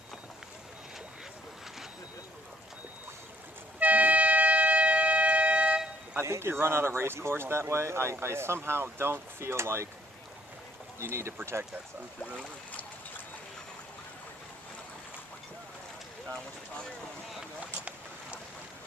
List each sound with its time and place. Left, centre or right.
3.8 s siren: right
6.1 s speech: right
11.0 s speech: right
12.2 s speech: centre